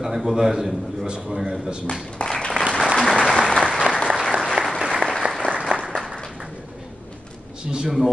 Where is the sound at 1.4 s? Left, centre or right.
Centre.